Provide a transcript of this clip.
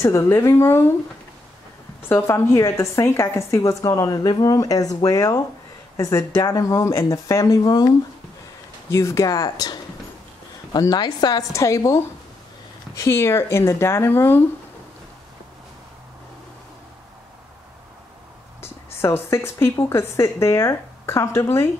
To the living room. So if I'm here at the sink, I can see what's going on in the living room as well as the dining room and the family room. You've got a nice size table here in the dining room. So 6 people could sit there comfortably.